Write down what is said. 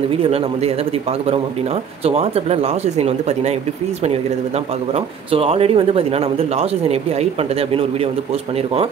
இந்த வீடியோவில் நம்ம வந்து எதை பற்றி பார்க்க போகிறோம் அப்படின்னா, ஸோ வாட்ஸ்அப்பில் லாஸ்ட் சீன் வந்து பார்த்தீங்கன்னா எப்படி ஃப்ரீஸ் பண்ணி வைக்கிறது தான் பார்க்க போகிறோம். ஸோ ஆல்ரெடி வந்து பார்த்தீங்கன்னா நம்ம வந்து லாஸ்ட் சீன் எப்படி ஹைட் பண்ணுறது அப்படின்னு ஒரு வீடியோ வந்து போஸ்ட் பண்ணியிருக்கோம்.